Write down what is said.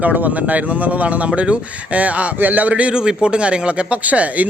അവിടെ വന്നിട്ടുണ്ടായിരുന്നു എന്നുള്ളതാണ് നമ്മുടെ ഒരു എല്ലാവരുടെയും ഒരു റിപ്പോർട്ടും കാര്യങ്ങളൊക്കെ. പക്ഷേ